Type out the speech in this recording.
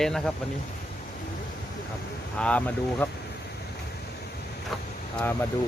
นะครับวันนี้ ครับพามาดูครับ พามาดู